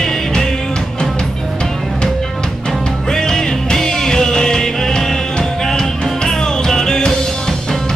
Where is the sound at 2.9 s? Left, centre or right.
Centre.